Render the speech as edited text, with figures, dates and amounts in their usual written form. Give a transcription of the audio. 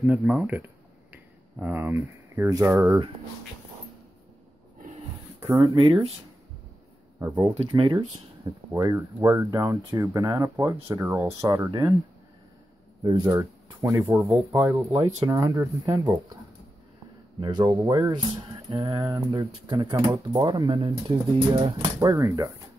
Mounted. Here's our current meters, our voltage meters, wired down to banana plugs that are all soldered in. There's our 24 volt pilot lights and our 110 volt. And there's all the wires, and it's going to come out the bottom and into the wiring duct.